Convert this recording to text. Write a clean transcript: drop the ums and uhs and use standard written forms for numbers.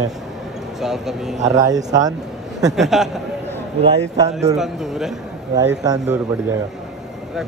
और राजस्थान राजस्थान दूर, राजस्थान दूर पड़ जाएगा।